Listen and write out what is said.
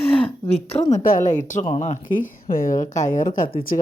വിക്രം എന്നിട്ട് ആ ലൈറ്റർ ഓണാക്കി കയർ കത്തിച്ച്.